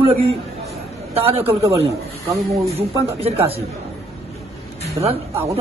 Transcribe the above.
Lagi tak ada kabar-kabarnya. Kami mau jumpa nggak bisa dikasih. Terus aku.